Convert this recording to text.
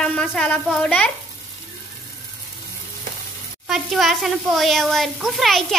Masala powder పచ్చివాసన పోయే వరకు ఫ్రై.